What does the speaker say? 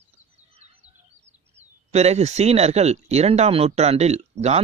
பிறகு சீனர்கள் 2ஆம் நூற்றாண்டில்.